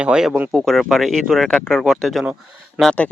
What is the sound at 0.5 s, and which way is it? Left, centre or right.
Speech, centre.